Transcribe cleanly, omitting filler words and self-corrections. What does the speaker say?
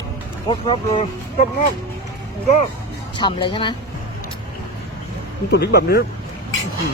โคตรแซ่บเลยแซ่บมาก ก็ ฉ่ำเลยใช่ไหม มันจุดพริกแบบนี้